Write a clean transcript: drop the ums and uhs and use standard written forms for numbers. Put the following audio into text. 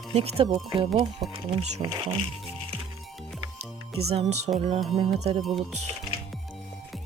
Ne kitap okuyor bu? Bakalım şuradan. Gizemli Sorular. Mehmet Ali Bulut.